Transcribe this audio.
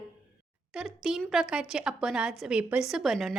तर तीन प्रकारचे आपण आज वेफर्स बनवणार.